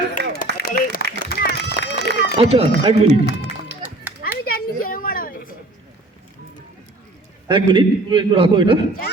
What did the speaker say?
আচ্ছা, এক মিনিট, এক মিনিট, তুমি একটু রাখো এটা।